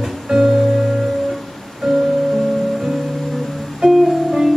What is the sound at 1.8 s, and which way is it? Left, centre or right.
Music, centre.